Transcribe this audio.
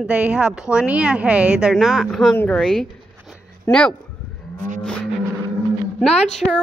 They have plenty of hay. They're not hungry. No. Not sure